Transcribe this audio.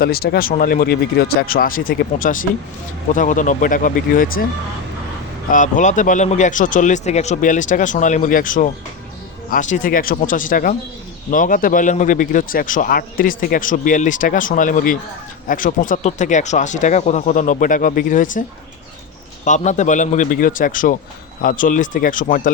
টাকা। সোনালী মুরগি বিক্রি হচ্ছে 180 থেকে 85, কোথাও কোথাও 90 টাকা বিক্রি হয়েছে। ভোলাতে ব্রয়লার মুরগি 140 থেকে 142 টাকা, সোনালী মুরগি 180 থেকে 185 টাকা। নওগাঁতে ব্রয়লার মুরগি বিক্রি হচ্ছে 138 থেকে 142 টাকা, সোনালী মুরগি 175 থেকে 180 টাকা, কোথাও কোথাও 90 টাকা বিক্রি হয়েছে। পাবনাতে ব্রয়লার মুরগি বিক্রি হচ্ছে 140 থেকে 145।